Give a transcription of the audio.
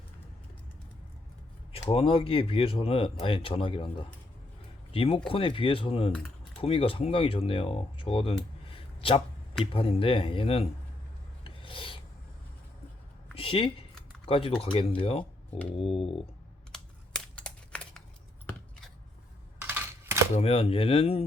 전화기에 비해서는, 아니 전화기란다. 리모컨에 비해서는 품위가 상당히 좋네요. 저거는 짭 리판인데 얘는 C까지도 가겠는데요. 오. 그러면 얘는